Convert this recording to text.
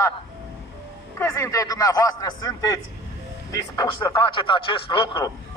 Câți dintre dumneavoastră sunteți dispuși să faceți acest lucru?